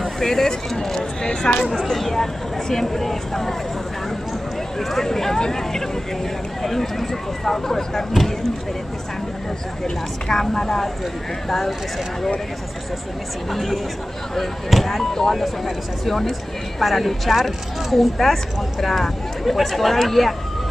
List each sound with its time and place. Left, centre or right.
0.2 s speech: centre
1.8 s speech: centre
4.7 s speech: centre
9.8 s speech: centre
11.4 s speech: centre
13.5 s speech: centre
15.1 s speech: centre